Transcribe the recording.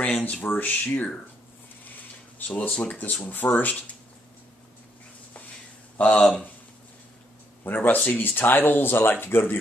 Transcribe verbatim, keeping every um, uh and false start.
Transverse shear. So let's look at this one first. Um, whenever I see these titles, I like to go to the